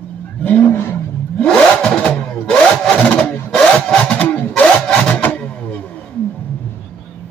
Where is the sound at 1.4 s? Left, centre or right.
Centre.